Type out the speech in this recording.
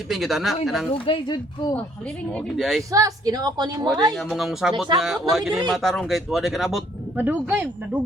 Kita na Uy, kanang nadugay jud ko. Oh, living Mo gid ay. Sus, Ginoo ko nimo ay. Wa di nga mo nga sabot nga wa Nagsabot na mi gid diri. matarong kay wa di kanabot. Madugay, nadugay.